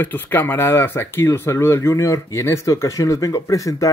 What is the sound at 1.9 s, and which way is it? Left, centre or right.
Speech, left.